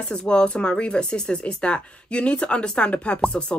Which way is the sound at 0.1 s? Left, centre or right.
Centre.